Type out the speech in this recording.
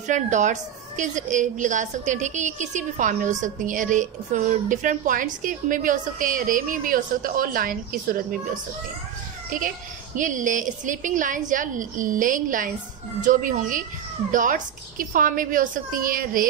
Different dots के लगा सकते हैं, ठीक है। ये किसी भी फॉर्म में हो सकती हैं, रे डिफरेंट पॉइंट्स के में भी हो सकते हैं, रे में भी हो सकता है और लाइन की सूरत में भी हो सकते हैं, ठीक है। ये स्लीपिंग लाइंस या लेइंग लाइंस जो भी होंगी, डॉट्स की फॉर्म में भी हो सकती हैं, रे।